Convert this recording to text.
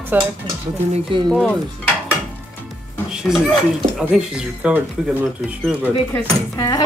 Open. But then again, no, I think she's recovered quick. I'm not too sure, but because she's happy.